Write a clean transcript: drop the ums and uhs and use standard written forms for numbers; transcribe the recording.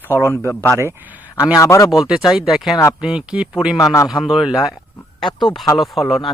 ফলন বাড়ে। আমি আবারও বলতে চাই, দেখেন আপনি কি পরিমাণ আলহামদুলিল্লাহ এত ভালো ফলন।